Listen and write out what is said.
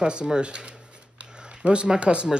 Most of my customers.